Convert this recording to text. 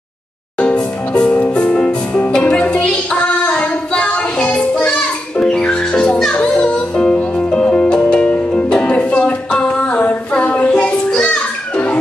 Number 3 arm, flower heads blink. Don't move. Number 4 arm, flower heads blink.